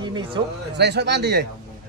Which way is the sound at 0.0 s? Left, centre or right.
Centre.